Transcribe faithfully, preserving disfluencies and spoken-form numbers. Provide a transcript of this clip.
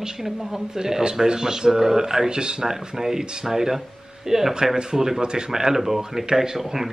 Misschien op mijn hand terecht. Ik was bezig met uh, uitjes snijden, of nee, iets snijden. Ja. En op een gegeven moment voelde ik wat tegen mijn elleboog. En ik kijk zo om en